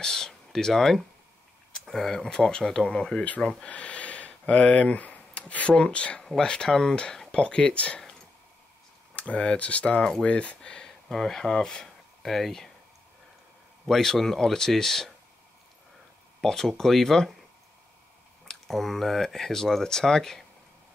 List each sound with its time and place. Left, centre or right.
0.0 s a sound: centre
2.2 s speech: centre
9.1 s speech: left; by 12.7 s centre
13.8 s speech: centre
16.3 s speech: centre
18.5 s speech: centre